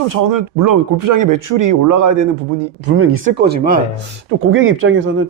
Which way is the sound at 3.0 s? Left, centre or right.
Centre.